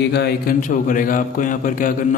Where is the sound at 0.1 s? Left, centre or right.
Left.